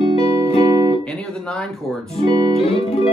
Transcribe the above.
Any of the 9 chords.